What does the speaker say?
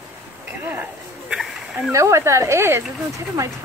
God. I know what that is. It's on the tip of my